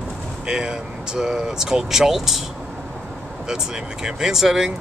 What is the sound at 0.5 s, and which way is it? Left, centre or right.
Speech, centre.